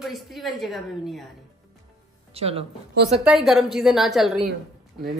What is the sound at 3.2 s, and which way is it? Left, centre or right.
A woman's voice, centre.